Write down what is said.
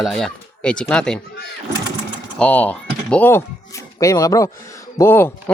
Wala yan. Okay, check natin. Oh, buo. Okay mga bro, buo.